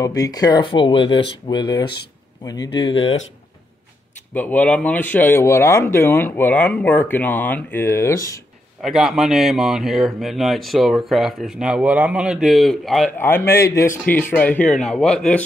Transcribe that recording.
Be careful with this when you do this. But what I'm going to show you, what I'm doing, what I'm working on is, I got my name on here, Midnight Silvercrafters. Now what I'm going to do, I made this piece right here. Now what this